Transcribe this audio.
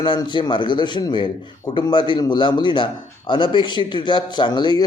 मार्गदर्शन मिळेल. कुटुंबातील मुलामुलींना अनपेक्षितरित्या चांगले यश.